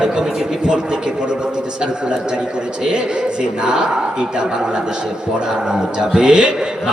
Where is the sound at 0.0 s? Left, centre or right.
Right.